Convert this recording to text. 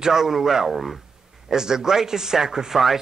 Own realm is the greatest sacrifice.